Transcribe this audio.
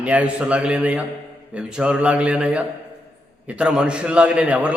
అన్యాయస్తులాగా లేనయ్యా, వ్యభిచారులాగా లేనయ్యా, ఇతర మనుషుల్లాగా నేను ఎవరి.